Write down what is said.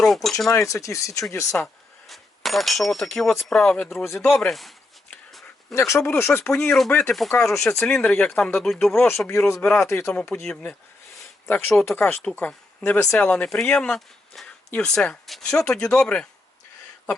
Починаються ті всі чудеса. Так що отакі от справи, друзі. Добре. Якщо буду щось по ній робити, покажу ще циліндр, як там дадуть добро, щоб її розбирати і тому подібне. Так що отака штука. Невесела, неприємна. І все. Все тоді добре.